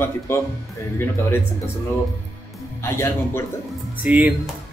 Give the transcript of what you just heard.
Antipop, el Divino Cabaret, San Caso Nuevo, ¿hay algo en puerta? Sí.